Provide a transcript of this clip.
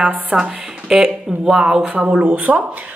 Grassa è wow, favoloso.